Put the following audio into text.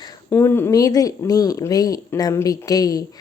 உன் மீது நீ வை நம்பிக்கை.